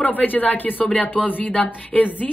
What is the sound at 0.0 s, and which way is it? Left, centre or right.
A woman's voice, left.